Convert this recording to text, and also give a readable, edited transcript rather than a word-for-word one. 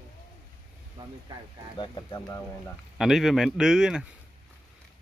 បាទមានកាយវិការ ដែលកាត់ចាំដល់មកដែរ អានេះវាមិនមែនឌឺទេណា។